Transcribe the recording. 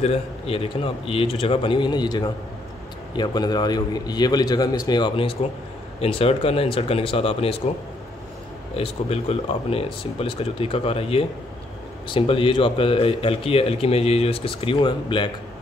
इधर ये देखें ना आप, ये जो जगह बनी हुई है ना, ये जगह ये आपको नज़र आ रही होगी, ये वाली जगह में इसमें आपने इसको इंसर्ट करना है। इंसर्ट करने के साथ आपने इसको बिल्कुल आपने सिंपल इसका जो तरीकाकार है ये सिंपल, ये जो आपका एल्की है, एल्की में ये जो इसके स्क्रू हैं ब्लैक,